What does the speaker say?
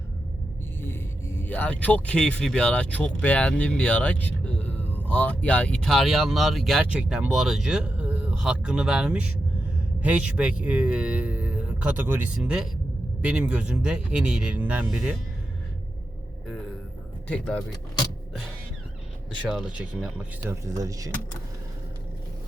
Ya çok keyifli bir araç, çok beğendiğim bir araç. Yani İtalyanlar gerçekten bu aracı hakkını vermiş. Hatchback kategorisinde benim gözümde en iyilerinden biri. Tekrar bir dışarıda çekim yapmak istiyorum sizler için.